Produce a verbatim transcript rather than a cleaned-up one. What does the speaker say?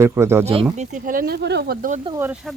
বের করে দেওয়ার জন্য। বেশি ফেলানোর পরে ওপর ওপর ওর সাথে।